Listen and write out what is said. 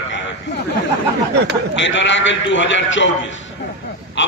इधर आ गई 2024। अब।